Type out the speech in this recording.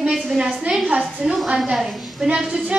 Մեծ վնասներ են հասցնում անտառին։ Բնակչության։